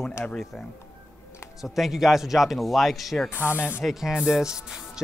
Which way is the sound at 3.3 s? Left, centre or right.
Left.